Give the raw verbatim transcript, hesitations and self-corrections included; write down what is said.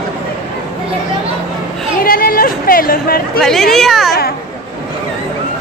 Mírale los pelos, Martina. ¡Valeria!